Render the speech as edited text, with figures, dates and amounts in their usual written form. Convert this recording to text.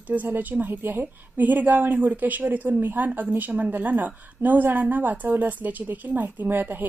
मृत्यू झाल्याची माहिती आहे. विहीरगाव आणि हुडकेश्वर इथून मिहान अग्निशमन दलानं 9 जणांना वाचवलं असल्याची देखील माहिती मिळत आहे.